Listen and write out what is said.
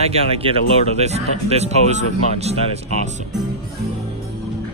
I gotta get a load of this pose with Munch. That is awesome.